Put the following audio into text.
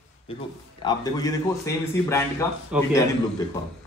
देखो आप देखो, ये देखो सेम इसी ब्रांड का डेनिम लुक देखो आप।